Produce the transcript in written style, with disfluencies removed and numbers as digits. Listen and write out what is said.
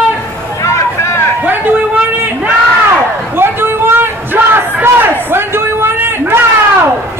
When do we want it? Now! What do we want? Justice! When do we want it? Now!